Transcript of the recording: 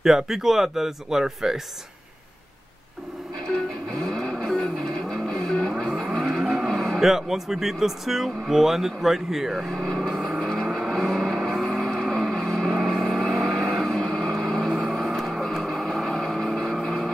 Yeah, be glad that isn't Leatherface. Yeah, once we beat those two, we'll end it right here.